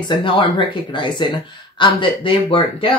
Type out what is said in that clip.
And now I'm recognizing that they weren't there.